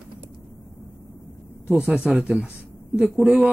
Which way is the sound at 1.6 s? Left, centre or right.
Centre.